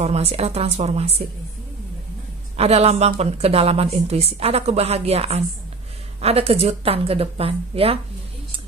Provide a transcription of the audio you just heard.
Ada transformasi, ada lambang kedalaman intuisi, ada kebahagiaan, ada kejutan ke depan ya.